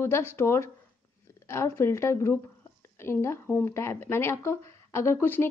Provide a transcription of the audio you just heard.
The store और filter group in the home tab. मैंने आपको अगर कुछ नहीं।